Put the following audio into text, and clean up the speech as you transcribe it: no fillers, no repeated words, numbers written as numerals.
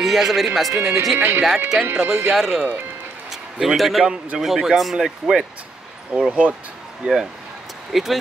He has a very masculine energy, and that can trouble their They will become like wet or hot. Yeah. It will.